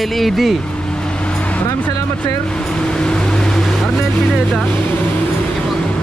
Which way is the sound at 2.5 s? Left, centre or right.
Left.